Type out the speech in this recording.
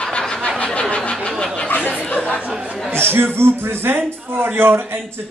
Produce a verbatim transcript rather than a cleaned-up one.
Je vous present for your entertainment.